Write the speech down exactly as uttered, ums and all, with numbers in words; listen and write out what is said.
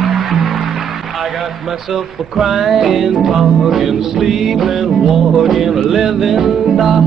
I got myself a crying, talking, sleeping, walking, a living doll.